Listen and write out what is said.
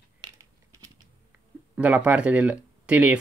Dalla parte del telefono.